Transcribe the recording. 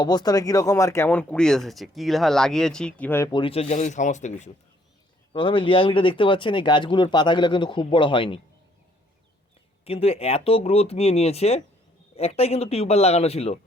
অবস্থাটা কীরকম আর কেমন কুড়ি এসেছে, কী লাগিয়েছি, কীভাবে পরিচর্যা করি, সমস্ত কিছু। প্রথমে লিয়াংলিটা দেখতে পাচ্ছেন, এই গাছগুলোর পাতাগুলো কিন্তু খুব বড় হয়নি, কিন্তু এত গ্রোথ নিয়ে নিয়েছে। একটাই কিন্তু টিউবার লাগানো ছিল।